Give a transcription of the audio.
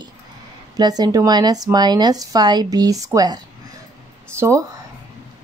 Plus into minus minus 5b square. So